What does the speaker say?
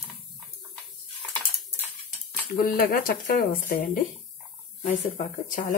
గుల్లగా చక్కగా వస్తాయండి మైసూర్ పాకు చాలా.